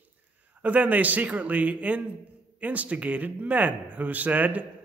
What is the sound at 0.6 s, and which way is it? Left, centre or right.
A man's voice, right.